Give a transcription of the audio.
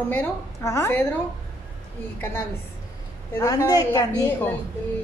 Romero, cedro y cannabis. Te deja Ande, canijo.